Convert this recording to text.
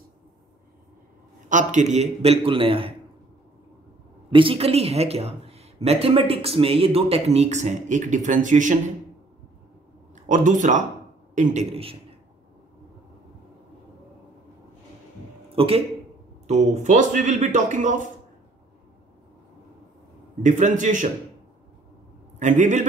आपके लिए बिल्कुल नया है। बेसिकली है क्या, मैथमेटिक्स में ये दो टेक्निक्स हैं, एक डिफरेंशिएशन है और दूसरा इंटीग्रेशन है। ओके, तो first we will be talking of differentiation and we will be